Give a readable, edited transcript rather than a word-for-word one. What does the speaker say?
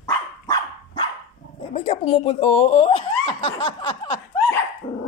Eh, ba't ka pumupunta? Oo.